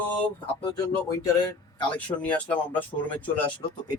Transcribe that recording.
আপনার জন্য উইন্টারের কালেকশন নিয়ে আসলাম, আমরা শোরুমে চলে আসলো। তো।